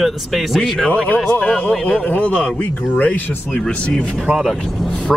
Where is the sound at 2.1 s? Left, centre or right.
Left.